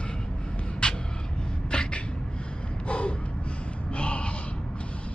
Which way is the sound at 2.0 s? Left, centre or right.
Left.